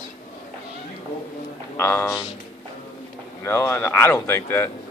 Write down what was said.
No, I don't think that.